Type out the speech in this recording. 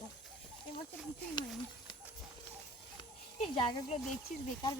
এবছর কিছুই হয়নি। এই জায়গাগুলো দেখছিস বেকার।